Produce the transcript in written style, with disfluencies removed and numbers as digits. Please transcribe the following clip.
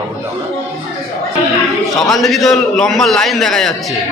সকাল থেকে তো লম্বা লাইন দেখা যাচ্ছে।